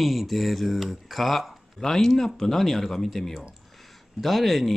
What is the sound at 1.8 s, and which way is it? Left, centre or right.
Speech, centre.